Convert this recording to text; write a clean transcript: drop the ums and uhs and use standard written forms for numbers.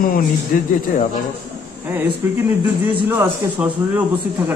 নির্দেশ দিয়েছে আদালত? হ্যাঁ, এসপিকে নির্দেশ দিয়েছিল আজকে সরাসরি উপস্থিত থাকার।